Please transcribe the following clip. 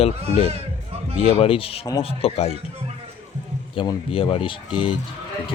ফুলের বিয়েবাড়ির সমস্ত কাজ, যেমন বিয়েবাড়ির স্টেজ।